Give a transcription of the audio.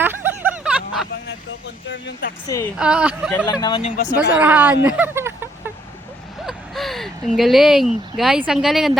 Habang nagko-confirm yung taxi. Oo. Diyan lang naman yung basurahan. Basurahan. Ang galing. Guys, ang galing. Ang